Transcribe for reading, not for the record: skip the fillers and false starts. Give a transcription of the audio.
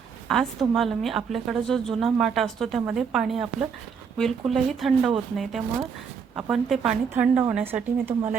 आज तुम्हाला मी आपल्याकडं जो जुना माठ असतो त्यामध्ये पाणी आपलं बिलकुलही थंड होत नाही, त्यामुळं आपण ते पाणी थंड होण्यासाठी मी तुम्हाला.